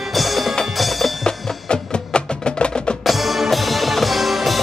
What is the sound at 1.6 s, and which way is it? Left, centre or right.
Music, left.